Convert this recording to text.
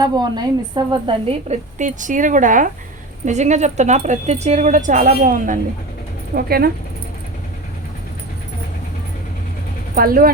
బాగున్నాయి, మిస్ అవ్వద్దండి. ప్రతి చీర కూడా నిజంగా చెప్తున్నా, ప్రతి చీర కూడా చాలా బాగుందండి. ఓకేనా? పళ్ళు.